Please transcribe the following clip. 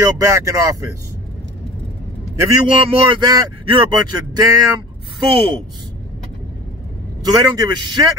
Back in office. If you want more of that, you're a bunch of damn fools. So they don't give a shit.